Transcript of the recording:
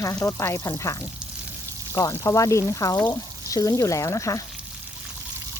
รดไปผ่านๆก่อนเพราะว่าดินเขาชื้นอยู่แล้วนะคะ